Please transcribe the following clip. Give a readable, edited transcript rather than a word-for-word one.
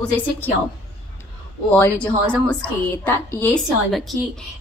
Uso esse aqui, ó, o óleo de rosa mosqueta. E esse óleo aqui,